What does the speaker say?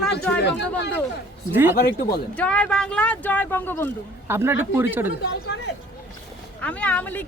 জয় বঙ্গবন্ধু। জি। আবার একটু বলেন। জয় বাংলা, জয় বঙ্গবন্ধু। আপনার একটু পরিচয় দেন। আমি আওয়ামী লীগ।